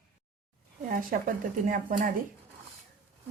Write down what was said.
हे अशा पद्धतीने आपण आधी.